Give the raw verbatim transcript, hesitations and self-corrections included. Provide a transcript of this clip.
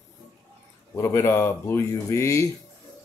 A little bit of blue U V.